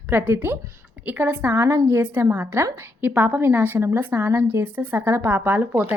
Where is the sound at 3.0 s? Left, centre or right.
Right.